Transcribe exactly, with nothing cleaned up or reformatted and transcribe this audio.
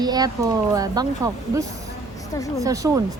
Vi er på Bangkok Bus Stasjon. Stasjon.